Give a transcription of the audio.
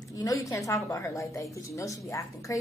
You know you can't talk about her like that because you know she be acting crazy.